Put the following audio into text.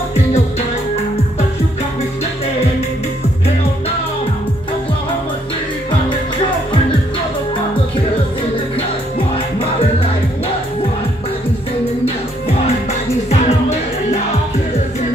In your spine, but you caught me slipping. Hell no, Oklahoma City about to choke in this motherfucker. Killers in the cut, what? Mobbing like what? Bodies ain't enough. What? Bodies ain't enough. Killers in